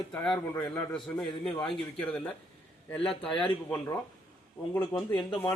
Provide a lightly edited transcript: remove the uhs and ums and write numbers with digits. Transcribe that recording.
தயார் பண்ணுறோம். எல்லா ட்ரெஸ்ஸுமே எதுவுமே வாங்கி விற்கிறதில்ல, எல்லாம் தயாரிப்பு பண்ணுறோம். உங்களுக்கு வந்து எந்த